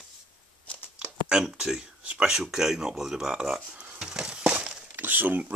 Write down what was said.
Empty. Special K, not bothered about that. Some